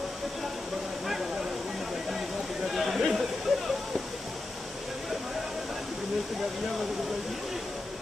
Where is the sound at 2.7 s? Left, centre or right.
Centre.